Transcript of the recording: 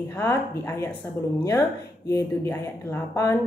Lihat di ayat sebelumnya, yaitu di ayat 8.